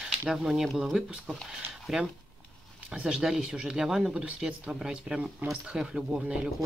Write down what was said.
Давно не было выпусков. Прям заждались уже. Для ванны буду средства брать. Прям must have любовное.